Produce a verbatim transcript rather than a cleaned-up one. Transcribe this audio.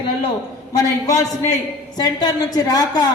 లలో మనం ఇవ్వాల్సినవి సెంటర్ నుంచి రాక.